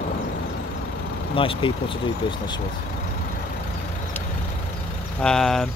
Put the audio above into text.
Nice people to do business with.